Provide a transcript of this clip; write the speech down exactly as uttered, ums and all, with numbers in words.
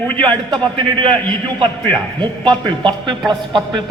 പൂജ്യം അടുത്ത പത്തിനിടുക, ഇരു പത്ത്, മുപ്പത്ത്, പത്ത് പ്ലസ് പത്ത്.